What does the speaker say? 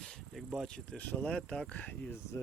Як бачите, шале, так, із.